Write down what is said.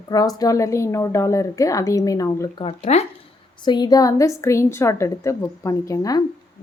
Cross டாலர்லேயும் இன்னொரு dollar இருக்குது, அதையுமே நான் உங்களுக்கு காட்டுறேன். ஸோ இதை வந்து ஸ்க்ரீன்ஷாட் எடுத்து புக் பண்ணிக்கோங்க.